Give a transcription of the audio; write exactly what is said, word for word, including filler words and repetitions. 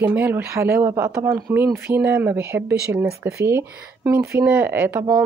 الجمال والحلاوه بقى. طبعا مين فينا ما بيحبش النسكافيه؟ مين فينا طبعا.